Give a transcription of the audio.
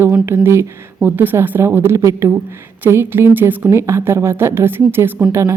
ఉంటుంది. వద్దు సహస్ర, వదిలిపెట్టు, చెయ్యి క్లీన్ చేసుకుని ఆ తర్వాత డ్రెస్సింగ్ చేసుకుంటాను.